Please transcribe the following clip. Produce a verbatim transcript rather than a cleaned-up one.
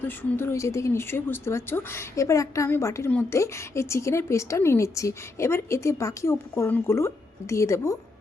সুন্দর হয়েছে দেখে নিশ্চয়ই বুঝতে পারছো। এবার একটা আমি বাটির মধ্যে এই চিকেনের পেস্টটা নিয়ে নিচ্ছি। এবার এতে বাকি উপকরণগুলো দিয়ে দেবো।